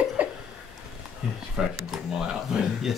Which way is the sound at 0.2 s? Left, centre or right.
Right.